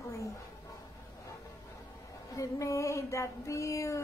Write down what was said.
It made that beautiful.